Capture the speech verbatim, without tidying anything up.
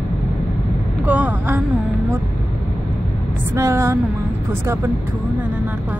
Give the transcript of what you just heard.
Kok anu mood Snell anu Mas, bos kapendu nang.